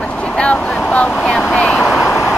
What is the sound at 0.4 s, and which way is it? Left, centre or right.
Speech, centre.